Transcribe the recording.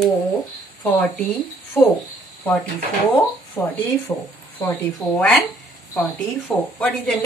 4, 44, 44, 44, 44 and 44. What is the